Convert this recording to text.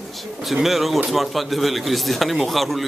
მე როგორც მართლმადიდებელი ქრისტიანი მოხარული.